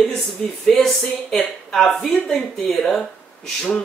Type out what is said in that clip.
Eles vivessem a vida inteira juntos.